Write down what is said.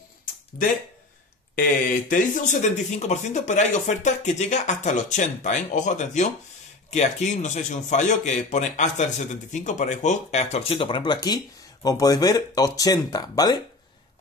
De te dice un 75%, pero hay ofertas que llega hasta el 80%, ¿eh? Ojo, atención, que aquí no sé si es un fallo que pone hasta el 75%, pero hay juegos hasta el 80%. Por ejemplo, aquí, como podéis ver, 80, ¿vale?